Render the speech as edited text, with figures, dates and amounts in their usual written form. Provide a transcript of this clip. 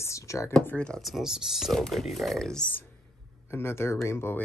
Dragonfruit, that smells so good, you guys. Another rainbow